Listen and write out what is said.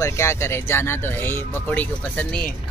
पर क्या करें, जाना तो है ही, बकोड़ी को पसंद नहीं है।